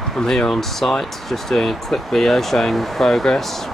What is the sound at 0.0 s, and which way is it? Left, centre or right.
Speech, centre.